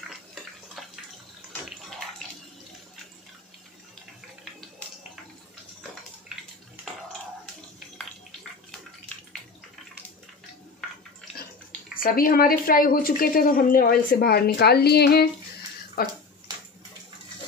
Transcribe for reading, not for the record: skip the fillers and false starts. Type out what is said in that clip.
सभी हमारे फ्राई हो चुके थे तो हमने ऑयल से बाहर निकाल लिए हैं। और।